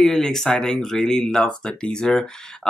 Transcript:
Really exciting. Really love the teaser.